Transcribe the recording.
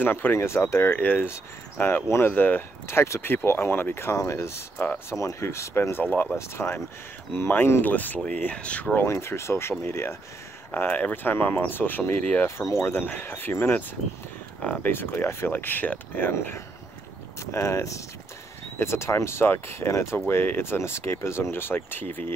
I'm putting this out there is one of the types of people I want to become is someone who spends a lot less time mindlessly scrolling through social media. Every time I'm on social media for more than a few minutes, basically I feel like shit, and it's a time suck, and it's an escapism, just like TV.